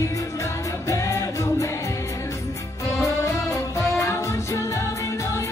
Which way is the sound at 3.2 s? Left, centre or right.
Left.